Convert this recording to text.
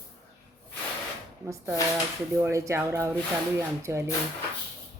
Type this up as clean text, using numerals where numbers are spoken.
मस्त अशी दिवाळीची आवराआवरी चालू आहे आमचीवाली.